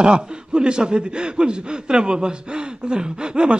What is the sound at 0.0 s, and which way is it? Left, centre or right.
Speech, right.